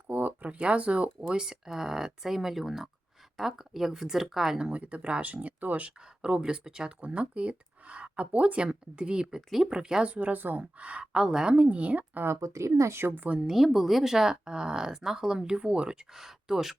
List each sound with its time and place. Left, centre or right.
0.1 s speech: right; by 4.7 s centre
4.7 s speech: right
6.2 s speech: centre
10.1 s speech: right
10.8 s speech: right
11.5 s speech: right
12.4 s speech: right
13.0 s a woman's voice: right
13.4 s speech: centre